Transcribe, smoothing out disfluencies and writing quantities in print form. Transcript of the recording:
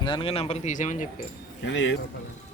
దానికి నెంబర్లు తీసేయమని చెప్పారు. కానీ.